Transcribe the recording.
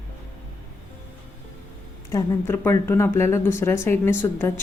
त्यानंतर पलटून आपल्याला दुसऱ्या साईडने सुद्धा.